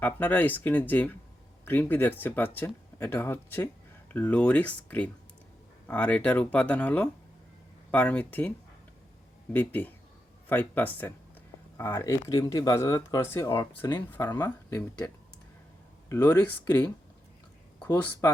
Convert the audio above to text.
আপনারা স্ক্রিনে যে ক্রিমটি দেখতে পাচ্ছেন এটা হচ্ছে লোরিক্স ক্রিম, আর এটার উপাদান হলো পারমিথিন BP 5%। আর এই ক্রিমটি বাজারজাত করছে অপসনিন ফার্মা লিমিটেড। লোরিক্স ক্রিম খোস।